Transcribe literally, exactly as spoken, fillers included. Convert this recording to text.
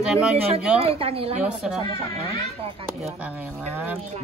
Karena yo yo yo serah. Yo kangelan.